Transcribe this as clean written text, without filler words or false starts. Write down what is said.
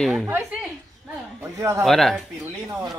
Hoy sí. Hoy sí vas a Ahora. Pirulino.